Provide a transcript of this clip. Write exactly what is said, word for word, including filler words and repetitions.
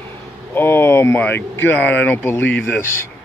Oh my God, I don't believe this.